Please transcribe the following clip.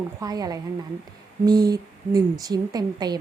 ไขว้อะไรทั้งนั้น มี 1 ชิ้นเต็มๆ